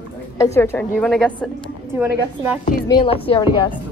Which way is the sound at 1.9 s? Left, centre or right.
Centre.